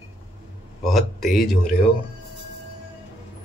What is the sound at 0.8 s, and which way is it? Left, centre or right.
Speech, centre.